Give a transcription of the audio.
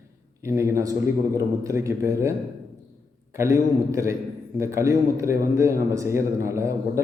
இன்றைக்கி நான் சொல்லிக் கொடுக்குற முத்திரைக்கு பேர் கழிவு முத்திரை. இந்த கழிவு முத்திரை வந்து நம்ம செய்கிறதுனால உடல்.